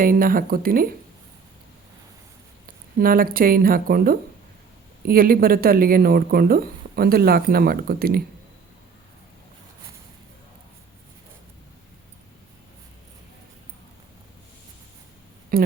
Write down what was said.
ಚೈನ್ನ ಹಾಕ್ಕೋತೀನಿ. 4 chain ಹಾಕ್ಕೊಂಡು ಎಲ್ಲಿ ಬರುತ್ತೋ ಅಲ್ಲಿಗೆ ನೋಡಿಕೊಂಡು ಒಂದು ಲಾಕ್ನ ಮಾಡ್ಕೋತೀನಿ.